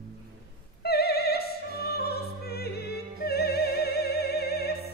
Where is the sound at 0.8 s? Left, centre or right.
Left.